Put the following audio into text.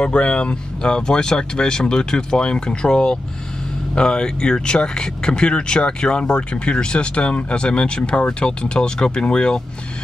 Program, voice activation, Bluetooth volume control, your check, computer check, your onboard computer system, as I mentioned, power tilt and telescoping wheel.